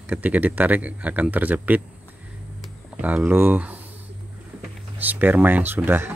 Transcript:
Ketika ditarik akan terjepit, lalu sperma yang sudah